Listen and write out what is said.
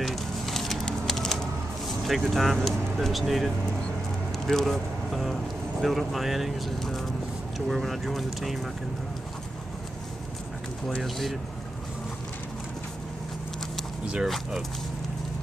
Take the time that is needed, build up my innings, and to where when I join the team, I can play as needed. Is there a